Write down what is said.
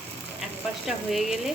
এক পাশটা হয়ে গেলে।